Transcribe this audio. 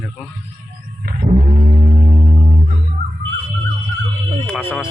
দেখো পাশাপাশি।